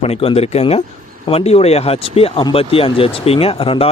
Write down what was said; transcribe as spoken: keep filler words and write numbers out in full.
விற்பனைக்கு வந்திருக்குங்க. வண்டியுடைய ஹெச்பி ஐம்பத்தி அஞ்சு ஹெச்பிங்க. ரெண்டாயிரம்.